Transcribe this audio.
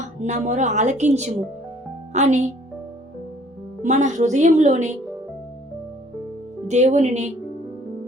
నా మొర ఆలకించుము అని మన హృదయంలోనే దేవునిని.